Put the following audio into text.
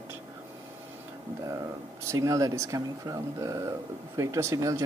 The signal that is coming from the vector signal.